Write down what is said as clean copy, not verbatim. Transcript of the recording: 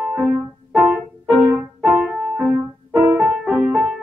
(no speech)